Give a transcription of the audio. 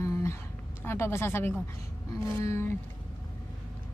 Ano pa ba sasabihin ko?